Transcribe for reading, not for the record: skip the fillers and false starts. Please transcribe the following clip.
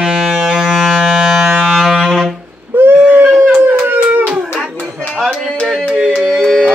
Happy birthday.